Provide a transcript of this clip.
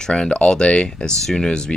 Trend all day. As soon as we